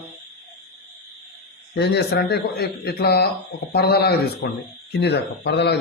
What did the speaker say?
ఏం చేస్తారంటే ఇట్లా ఒక పరదలాగా తీసుకోండి, కింది దాకా పరదలాగా.